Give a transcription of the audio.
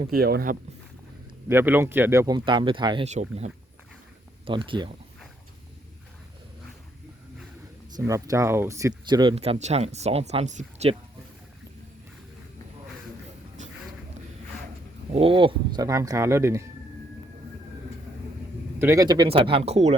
เกี่ยวนะครับ เดี๋ยวไปลงเกี่ยวเดี๋ยวผมตามไปถ่ายให้ชมนะครับ ตอนเกี่ยว สำหรับเจ้าสิทธิ์เจริญการช่าง 2017 โอ้สายพานขาดแล้วดินี่ ตัวนี้ก็จะเป็นสายพานคู่แล้ว